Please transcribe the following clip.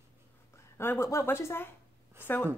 What'd you say? So.